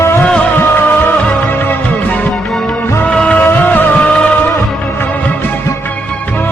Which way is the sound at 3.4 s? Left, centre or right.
Left.